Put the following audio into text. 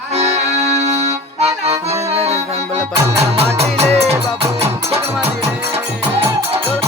పక్కన మాటిలే బాబు, పక్కన మాటిలే.